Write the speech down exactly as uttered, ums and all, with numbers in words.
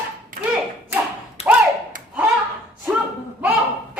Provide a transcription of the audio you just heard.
일, 자, 월, 화, 수, 목.